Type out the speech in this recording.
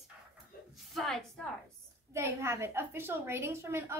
5 stars. There you have it, official ratings from an